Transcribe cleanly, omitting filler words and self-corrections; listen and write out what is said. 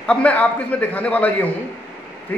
अब मैं आपको इसमें दिखाने वाला ये हूँ, ठीक।